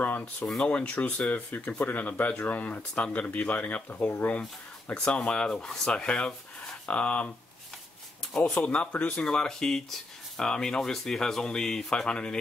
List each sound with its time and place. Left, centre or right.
0.7 s speech: left
5.0 s speech: left
8.3 s speech: centre
8.9 s speech: left
9.2 s speech: centre